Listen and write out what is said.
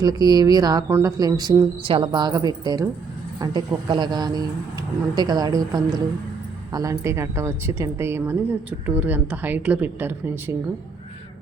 వీటికి ఏవి రాకుండా ఫెన్సింగ్ చాలా బాగా పెట్టారు. అంటే కుక్కలు కానీ ఉంటాయి కదా, అడవి పందులు అలాంటివి గట్టా వచ్చి తింటాయేమని చుట్టూరు ఎంత హైట్లో పెట్టారు ఫెన్సింగ్.